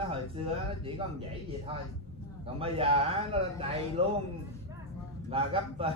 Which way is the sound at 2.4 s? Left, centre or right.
Centre.